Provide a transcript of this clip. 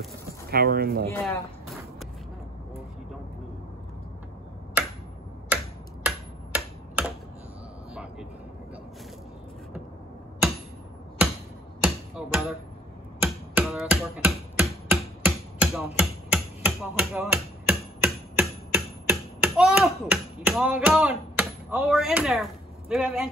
Power in low. Yeah. Well, if you don't move. Fuck it. There we go. Oh, brother. Brother, that's working. Keep going. Keep on going. Oh! Keep on going. Oh, we're in there. Do we have